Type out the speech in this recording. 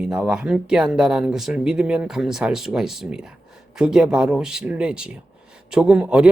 나와 함께 한다라는 것을 믿으면 감사할 수가 있습니다. 그게 바로 신뢰지요. 조금